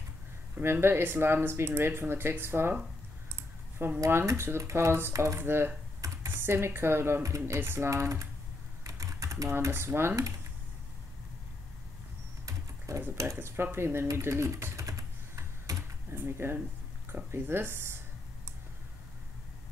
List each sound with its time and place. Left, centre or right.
0.6 s speech: right
3.7 s speech: right
5.1 s speech: right
5.4 s speech: right
7.9 s speech: right
8.8 s typing: right
12.4 s typing: right
13.4 s typing: right
16.1 s speech: right